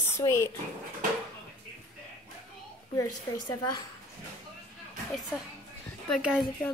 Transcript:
Sweet. Weirdest face ever. But guys, if you're